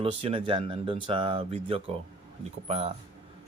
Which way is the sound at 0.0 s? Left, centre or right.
Right.